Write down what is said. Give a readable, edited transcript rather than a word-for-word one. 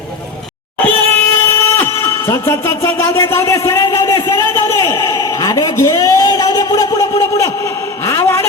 चल चल चल चल, जाऊ दे, जाऊ दे, सरळ जाऊ दे, सरळ जाऊ दे. अरे घे, जाऊ दे, पुढे पुढे पुढे पुढे. हा वाढ.